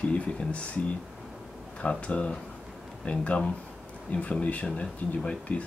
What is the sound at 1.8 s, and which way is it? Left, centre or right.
Speech, left.